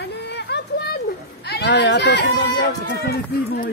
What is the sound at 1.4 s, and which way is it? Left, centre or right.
Speech, left.